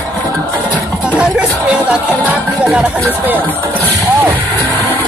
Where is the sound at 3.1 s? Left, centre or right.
Right.